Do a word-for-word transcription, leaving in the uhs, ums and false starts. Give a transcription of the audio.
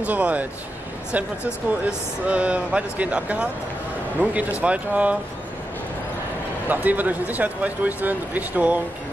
Soweit. San Francisco ist äh, weitestgehend abgehakt. Nun geht es weiter, nachdem wir durch den Sicherheitsbereich durch sind, Richtung